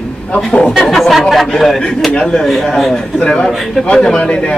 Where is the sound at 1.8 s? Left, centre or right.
Centre.